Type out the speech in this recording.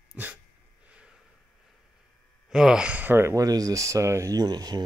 All right, what is this unit here?